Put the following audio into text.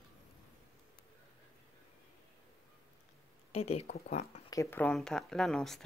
Ed ecco qua che è pronta la nostra.